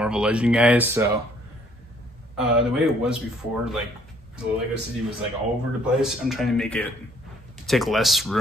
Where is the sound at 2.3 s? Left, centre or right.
Centre.